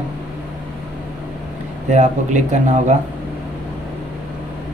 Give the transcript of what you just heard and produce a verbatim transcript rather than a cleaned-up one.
फिर आपको क्लिक करना होगा।